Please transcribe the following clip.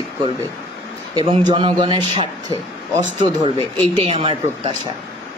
করবে এবং জনগণের স্বার্থে অস্ত্র ধরবে, এইটাই আমার প্রত্যাশা।